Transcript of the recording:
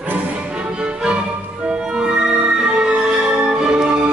(no speech)